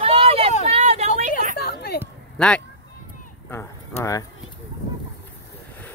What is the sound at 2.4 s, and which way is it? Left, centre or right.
Speech, centre.